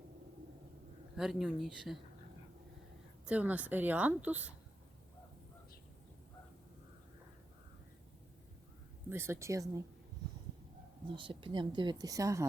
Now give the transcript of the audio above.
Гарнюніше. Це у нас еріантус. Височезний. Ну, ще підемо дивитися. Ага.